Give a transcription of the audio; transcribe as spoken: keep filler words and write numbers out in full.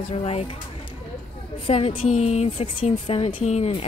Are like seventeen, sixteen, seventeen, and